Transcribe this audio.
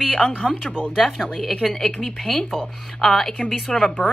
Be uncomfortable, definitely. It can be painful. It can be sort of a burn.